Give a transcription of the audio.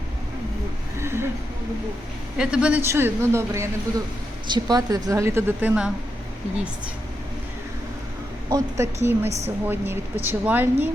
Я тебе не чую. Ну добре, я не буду чіпати, взагалі-то дитина їсть. От такі ми сьогодні відпочивальні.